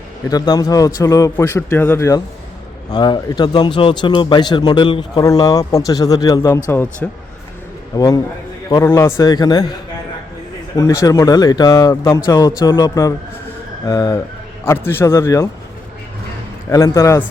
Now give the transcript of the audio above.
এটার দাম চাওয়া হচ্ছে হলো 65,000 রিয়াল। আর এটার দাম চাওয়া হচ্ছে হলো 22-এর মডেল করলা, 50,000 রিয়াল দাম চাওয়া হচ্ছে। এবং করলা আছে এখানে 19-এর মডেল, এটার দাম চাওয়া হচ্ছে হলো আপনার 38,000 রিয়াল। এলেন্তারা আছে।